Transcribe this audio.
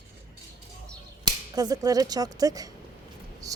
Kazıkları çaktık.